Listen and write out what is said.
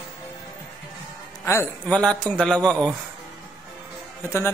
Ah, wala tong dalawa oh. Ito na.